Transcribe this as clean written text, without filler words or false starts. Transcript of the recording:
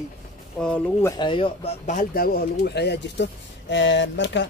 Oo lagu waxeeyo bahal daawo oo lagu waxeeyaa jirto. Marka.